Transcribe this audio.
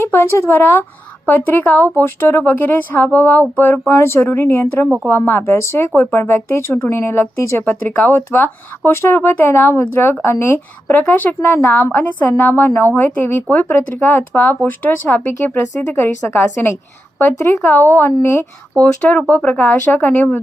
પંચ દ્વારા પત્રિકાઓ, પોસ્ટરો વગેરે છાપવા ઉપર પણ જરૂરી નિયંત્રણ મૂકવામાં આવ્યા છે. કોઈપણ વ્યક્તિ ચૂંટણીને લગતી જે પત્રિકાઓ અથવા પોસ્ટર ઉપર તેના મુદ્રક અને પ્રકાશકના નામ અને સરનામા ન હોય તેવી કોઈ પત્રિકા અથવા પોસ્ટર છાપી કે પ્રસિદ્ધ કરી શકાશે નહીં. પત્રિકાઓ અને પોસ્ટર ઉપર પ્રકાશક અને